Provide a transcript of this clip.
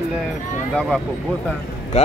Andaba pupusas.